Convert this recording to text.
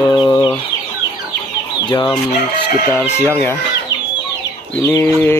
Jam sekitar siang ya. Ini.